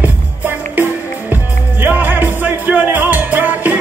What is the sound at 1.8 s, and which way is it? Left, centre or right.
Music, right.